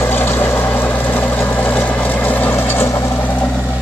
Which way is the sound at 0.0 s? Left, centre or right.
Left.